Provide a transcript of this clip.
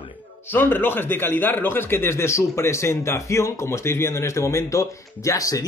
Son relojes de calidad, relojes que desde su presentación, como estáis viendo en este momento, ya se